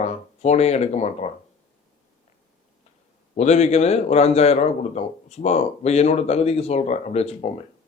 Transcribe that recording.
ஃபோனையும் எடுக்க மாட்றான். உதவிக்குன்னு ஒரு 5000 ரூபா கொடுத்தோம், சும்மா என்னோட தகுதிக்கு சொல்கிறேன், அப்படி வச்சுப்போமே.